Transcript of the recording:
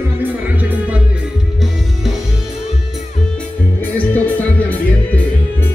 Mismo rancho, compadre. Esto está de ambiente.